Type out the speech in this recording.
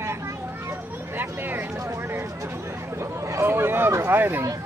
Back there in the corner. Oh yeah, they're hiding.